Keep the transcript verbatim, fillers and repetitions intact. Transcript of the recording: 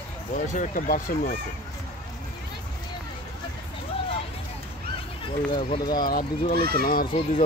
বয়সের একটা ভারসাম্য আছে। বললে পরে আর আড্ডি জোড়া লইতো না, আর সৌদি।